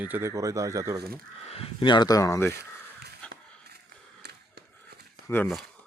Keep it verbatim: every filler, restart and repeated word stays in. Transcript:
ഈച്ചത്തെ കുറേ താഴെ ചത്ത് കിടക്കുന്നു. ഇനി അടുത്ത കാണാം. ദേ ഇത് കണ്ടോ?